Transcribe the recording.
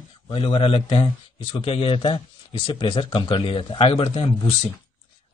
Oil वगैरह लगते हैं, इसको क्या किया जाता है, इससे प्रेशर कम कर लिया जाता है। आगे बढ़ते हैं, बुशिंग।